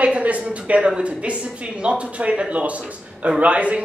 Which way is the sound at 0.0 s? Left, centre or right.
Right.